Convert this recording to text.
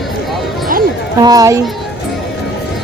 હા.